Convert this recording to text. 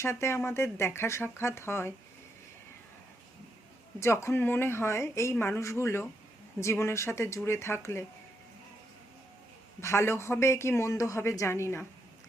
সাথে আমাদের দেখা সাক্ষাৎ হয় যখন মনে হয় এই মানুষগুলো জীবনের সাথে জুড়ে থাকলে ভালো হবে কি মন্দ হবে জানি না।